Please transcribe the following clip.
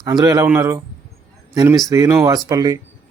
అందరూ ఎలా ఉన్నారు? నేను మీ శ్రీను వాసుపల్లి.